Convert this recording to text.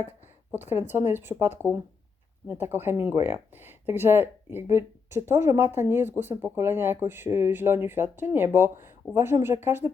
Podkręcony jest w przypadku Taco Hemingwaya. Także jakby czy to, że Mata nie jest głosem pokolenia, jakoś źle o nim świadczy? Nie, bo uważam, że każdy